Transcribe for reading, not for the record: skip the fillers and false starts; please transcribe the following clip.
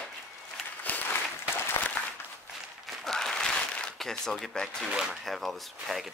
Okay, so I'll get back to you when I have all this packaging.